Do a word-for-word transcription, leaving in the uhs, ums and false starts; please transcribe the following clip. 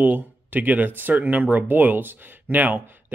To get a certain number of boils. Now,